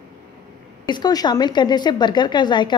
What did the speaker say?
इसको शामिल करने से बर्गर का जायका।